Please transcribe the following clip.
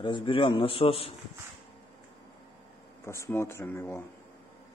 Разберем насос, посмотрим его.